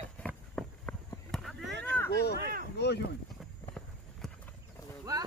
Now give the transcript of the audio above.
Gol, gol, Júnior.